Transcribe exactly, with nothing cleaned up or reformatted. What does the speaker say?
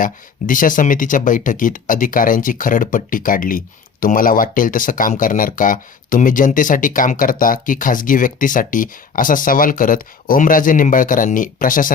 दिशा समितीच्या बैठकीत अधिकाऱ्यांची खरडपट्टी काढली. तुम्हाला वाटेल तसं काम करणार का? तुम्ही जनतेसाठी काम करता की खाजगी व्यक्तीसाठी, असा सवाल करत ओमराजे निंबाळकरांनी प्रशासन.